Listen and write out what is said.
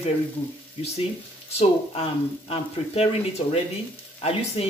very good. You see, so I'm preparing it already. Are you seeing?